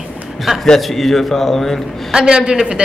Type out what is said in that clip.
That's what you do for Halloween? I mean, I'm doing it for